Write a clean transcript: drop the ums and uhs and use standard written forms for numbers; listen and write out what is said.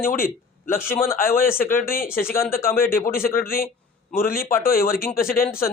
निवडीत Laxman Aywale secretary, Shashikant Kamble deputy secretary, Murali Patole working president.